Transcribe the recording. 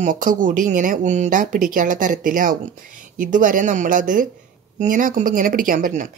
ഒക്കെ കൂടി ഇങ്ങനെ ഉണ്ട പിടിക്കാനുള്ള തരത്തിലാവും. ഇതുവരെ നമ്മളത് ഇങ്ങനെ ആക്കുമ്പോൾ ഇങ്ങനെ പിടിക്കാൻ പറ്റണം.